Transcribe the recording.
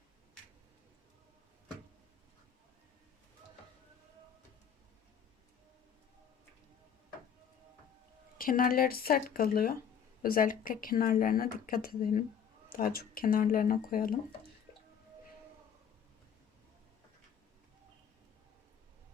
Kenarları sert kalıyor. Özellikle kenarlarına dikkat edelim. Daha çok kenarlarına koyalım.